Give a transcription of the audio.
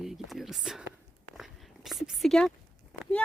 Gidiyoruz. Pisi pisi gel.